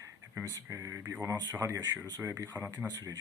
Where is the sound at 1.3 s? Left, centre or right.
Right.